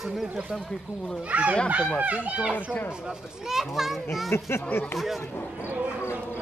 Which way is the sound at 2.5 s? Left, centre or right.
Left.